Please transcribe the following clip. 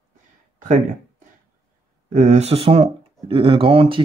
Très bien. Ce sont grand.